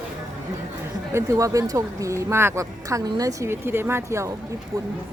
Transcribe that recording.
เป็นถือว่าเป็นโชคดีมากแบบครั้งหนึ่งในชีวิตที่ได้มาเที่ยวญี่ปุ่น